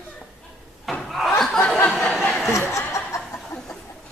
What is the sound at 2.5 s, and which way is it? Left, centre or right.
Chuckle, left.